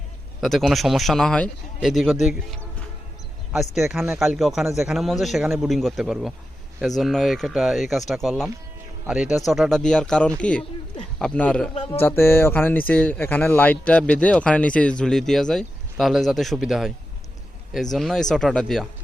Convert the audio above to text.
যাতে কোনো সমস্যা না হয়। এদিক ওদিক আজকে এখানে কালকে ওখানে, যেখানে মন যায় সেখানে ব্রুডিং করতে পারবো। এজন্য এই কাজটা করলাম। আর এটা চটাটা দেওয়ার কারণ কি, আপনার যাতে ওখানে নিচে এখানে লাইটটা বেঁধে ওখানে নিচে ঝুলিয়ে দেওয়া যায়, তাহলে যাতে সুবিধা হয়, এর জন্য এই চটাটা দেওয়া।